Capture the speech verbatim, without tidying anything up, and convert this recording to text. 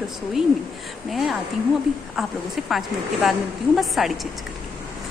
रसोई में। मैं आती हूँ अभी, आप लोगों से पाँच मिनट के बाद मिलती हूँ, बस साड़ी चेंज करके।